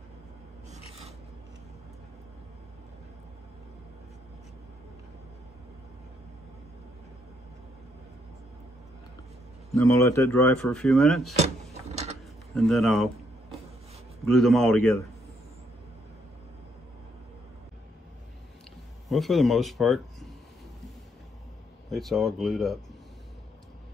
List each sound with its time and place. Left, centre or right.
9.8 s speech: centre
11.3 s vehicle: centre
12.5 s speech: centre
14.2 s speech: centre
19.0 s speech: centre
21.9 s speech: centre